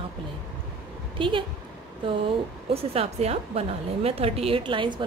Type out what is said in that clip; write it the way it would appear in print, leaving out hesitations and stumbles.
लें, ठीक है। तो उस हिसाब से आप बना लें। मैं 38 लाइंस।